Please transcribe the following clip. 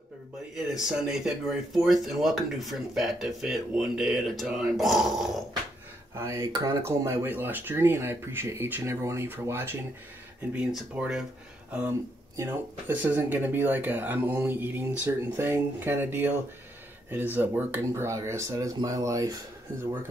Everybody, it is Sunday, February 4th, and welcome to From Fat to Fit, one day at a time. I chronicle my weight loss journey, and I appreciate each and every one of you for watching and being supportive. You know, this isn't going to be like a I'm only eating certain thing kind of deal. It is a work in progress. That is my life. It is a work